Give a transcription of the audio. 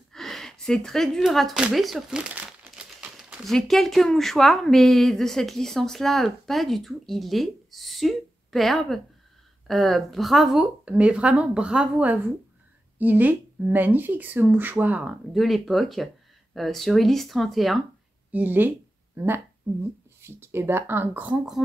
C'est très dur à trouver surtout. J'ai quelques mouchoirs, mais de cette licence-là, pas du tout. Il est superbe. Bravo, mais vraiment bravo à vous. Il est magnifique ce mouchoir de l'époque. Sur Ulysse 31, il est magnifique. Et ben un grand, grand